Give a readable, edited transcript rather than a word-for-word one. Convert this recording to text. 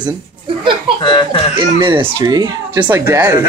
In ministry, just like Daddy.